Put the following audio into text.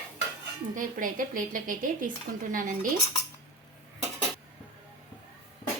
ఇంకా ఇప్పుడైతే ప్లేట్లోకి అయితే తీసుకుంటున్నానండి.